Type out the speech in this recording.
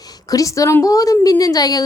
그리스도는 모든 믿는 자에게.